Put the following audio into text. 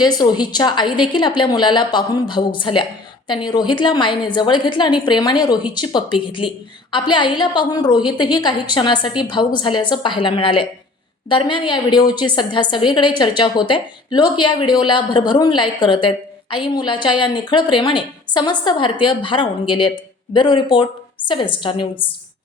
रोहितच्या आई देखील आपल्या मुलाला पाहून भावूक झाल्या. त्यांनी रोहितला मायेने जवळ घेतलं आणि प्रेमाने रोहितची पप्पी घेतली. आपल्या आईला पाहून रोहितही काही क्षणासाठी भावूक झाल्याचं पाहायला मिळाले. दरम्यान या व्हिडिओची सध्या सगळीकडे चर्चा होत आहे. लोक या व्हिडिओला भरभरून लाईक करत आहेत. आई मुलाच्या या निखळ प्रेमाने समस्त भारतीय भारावून गेलेत. Bureau report, 7 Star News.